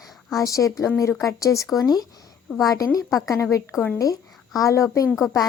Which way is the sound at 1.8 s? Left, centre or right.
Left.